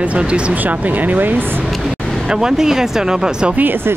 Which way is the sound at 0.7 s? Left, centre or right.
Right.